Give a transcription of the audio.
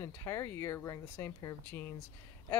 Entire year wearing the same pair of jeans.